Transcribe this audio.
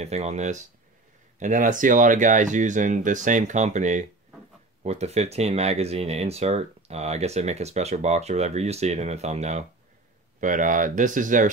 Anything on this. And then I see a lot of guys using the same company with the 15 magazine insert. I guess they make a special box or whatever. You see it in the thumbnail. But this is their